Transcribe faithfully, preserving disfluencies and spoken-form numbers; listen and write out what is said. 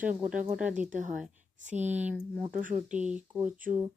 গোটা গোটা দিতে হয়। শিম, মটরশুঁটি, কচু।